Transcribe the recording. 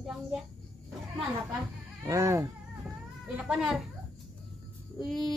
Mana kah? Nah. Enak banar. Wih.